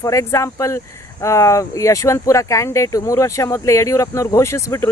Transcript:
For example, Yeshwanthpur candidate 3 ವರ್ಷ ಮೊದಲೇ ಯಡಿಯೂರಪ್ಪನವ್ರು ಘೋಷಿಸ್ಬಿಟ್ರು.